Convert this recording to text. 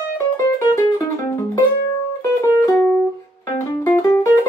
(no speech)